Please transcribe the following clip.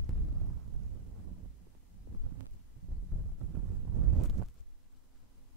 (no speech)